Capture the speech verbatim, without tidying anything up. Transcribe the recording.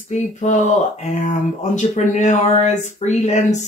People, um, entrepreneurs, freelance.